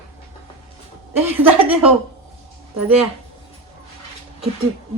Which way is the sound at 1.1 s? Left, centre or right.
Centre.